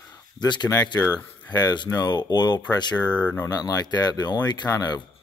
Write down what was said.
This connector has no oil pressure, no nothing like that. The only kind of